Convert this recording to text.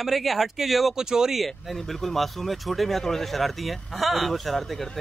कैमरे के हट के जो है वो कुछ और ही है। नहीं नहीं, बिल्कुल मासूम है। छोटे मियाँ थोड़े से शरारती हैं, थोड़ी बहुत शरारतें करते।